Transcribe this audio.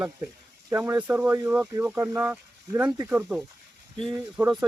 लागते. त्यामुळे सर्व युवकांना विनंती करतो की थोडंसं.